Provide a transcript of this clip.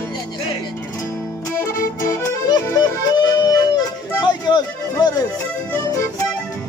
Michael Flores.